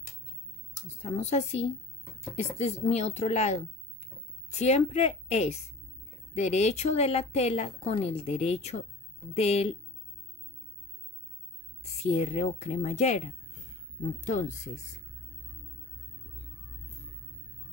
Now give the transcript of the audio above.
Estamos así. Este es mi otro lado. Siempre es derecho de la tela con el derecho del cierre o cremallera. Entonces,